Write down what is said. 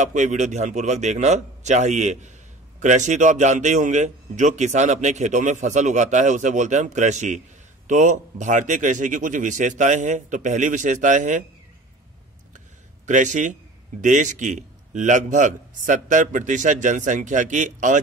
आपको ये वीडियो ध्यानपूर्वक देखना चाहिए। कृषि तो आप जानते ही होंगे, जो किसान अपने खेतों में फसल उगाता है उसे बोलते हैं हम कृषि। तो भारतीय कृषि की कुछ विशेषताएं हैं। तो पहली विशेषताएं हैं, कृषि देश की लगभग 70% जनसंख्या की।